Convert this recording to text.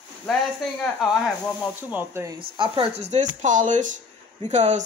Last thing, I have two more things. I purchased this polish because